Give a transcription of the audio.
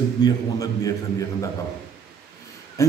R999. En